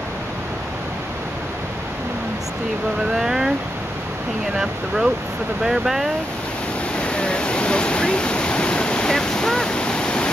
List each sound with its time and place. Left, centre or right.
3.2 s a sound: centre
4.6 s speech: centre
7.0 s waterfall: centre